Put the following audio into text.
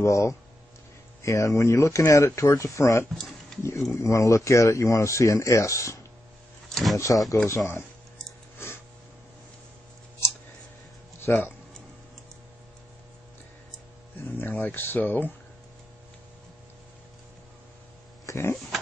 All. And when you're looking at it towards the front, you want to look at it, you want to see an S. And that's how it goes on. So, and they're like so. Okay.